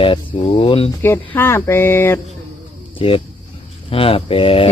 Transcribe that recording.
80 758 758